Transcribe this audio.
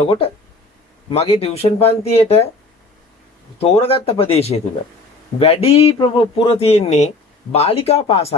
එතකොට මගේ ටියුෂන් පන්තියට තෝරගත්ත ප්‍රදේශය තුල වැඩි පුර තියෙන්නේ බාලිකා පාසල්.